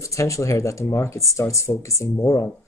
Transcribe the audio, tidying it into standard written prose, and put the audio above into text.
Potential here that the market starts focusing more on.